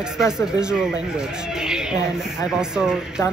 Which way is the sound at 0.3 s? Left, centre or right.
Centre.